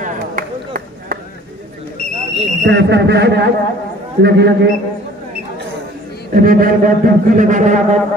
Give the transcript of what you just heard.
लगे लगे। रेडर डुबकी लगा।